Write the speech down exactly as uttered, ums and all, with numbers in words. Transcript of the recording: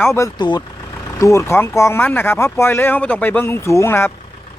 เอาเบิ่งตูด ตูดของกองมันนะครับเขาปล่อยเลยเขาไม่ต้องไปเบิ่งสูงๆนะครับ